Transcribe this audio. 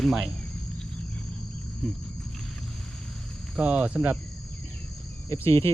ใหม่ ก็สำหรับ FC ที่